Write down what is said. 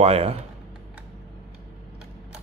Wire.